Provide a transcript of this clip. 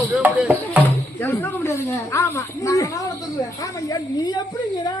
என்னால தூக்க முடியாதுங்க. ஆமா. நான் தூக்குவேன். ஆமா, நீ எப்படிங்கிற?